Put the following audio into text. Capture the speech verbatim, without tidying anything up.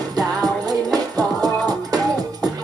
ดาวให้ไม่พอ